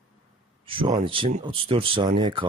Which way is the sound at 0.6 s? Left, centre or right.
Centre.